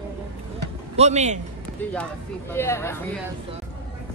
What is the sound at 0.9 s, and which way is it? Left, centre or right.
Speech, right.